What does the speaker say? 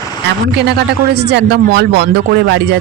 এমন কেনাকাটা করেছি যে একদম মল বন্ধ করে বাড়ি।